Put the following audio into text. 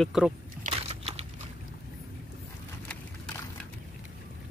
Crook.